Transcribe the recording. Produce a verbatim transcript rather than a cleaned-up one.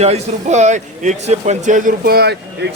चाळीस रुपये, एकशे पंचेचाळीस रुपये.